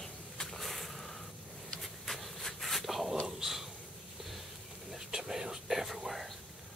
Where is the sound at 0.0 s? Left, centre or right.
Centre.